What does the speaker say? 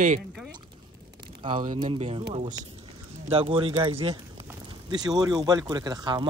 او نن به یې اوس دا ګوري ګایز، داسې اور یو بل کو لکه د خامه.